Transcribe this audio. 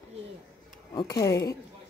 Yeah. Okay.